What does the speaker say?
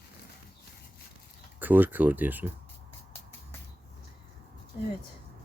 Kıvır kıvır diyorsun. Evet.